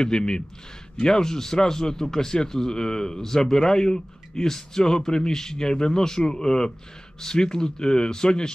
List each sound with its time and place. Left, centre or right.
0.0 s a man's voice: left